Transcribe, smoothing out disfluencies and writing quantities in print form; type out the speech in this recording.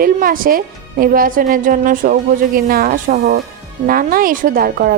মাসে নির্বাচনের জন্য উপযোগী না সহ নানা ইস্যু দাঁড় করাবে।